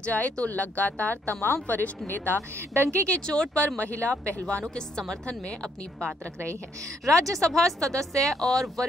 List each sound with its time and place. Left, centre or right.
0.0 s speech: left
2.7 s speech: right
3.1 s a woman's voice: centre
7.2 s speech: right
7.4 s speech: centre